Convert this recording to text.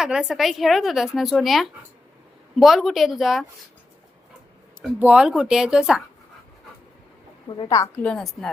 लागला? सकाळी खेळत होतास ना सोन्या? बॉल कुठे आहे तुझा? बॉल कुठे आहे तो सांग. कुठे टाकलं नसणार.